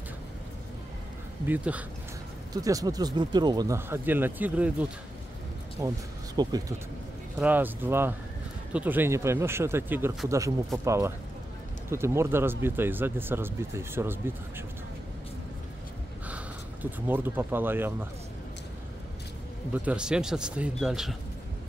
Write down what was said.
Битых. Тут, я смотрю, сгруппировано. Отдельно тигры идут. Вон, сколько их тут? Раз, два. Тут уже и не поймешь, что это тигр, куда же ему попало. Тут и морда разбита, и задница разбита, и все разбито, к черту. Тут в морду попало явно. БТР-70 стоит дальше.